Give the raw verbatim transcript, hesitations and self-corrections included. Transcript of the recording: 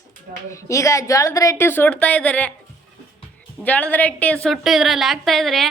ಈಗ ಜೋಳದ ರೊಟ್ಟಿ ಸುಡ್ತಾ ಇದ್ದಾರೆ. ಜೋಳದ ರೊಟ್ಟಿ ಸುಟ್ಟು ಇದ್ರಲ್ಲಿ ಹಾಕ್ತಾ ಇದ್ದಾರೆ.